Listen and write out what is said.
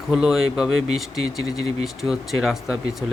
হলো এইভাবে বৃষ্টি, চিরিচিরি বৃষ্টি হচ্ছে, রাস্তা পিছলে।